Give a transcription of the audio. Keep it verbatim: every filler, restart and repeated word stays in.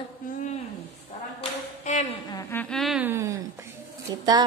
Hmm, sekarang huruf M. Hmm, hmm, hmm. Kita